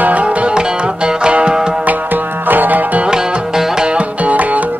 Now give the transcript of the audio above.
(no speech)